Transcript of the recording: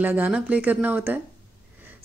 गाना प्ले करना होता है।